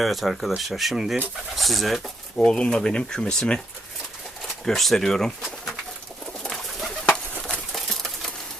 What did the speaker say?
Evet arkadaşlar, şimdi size oğlumla benim kümesimi gösteriyorum.